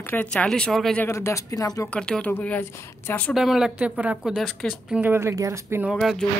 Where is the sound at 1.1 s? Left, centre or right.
Left.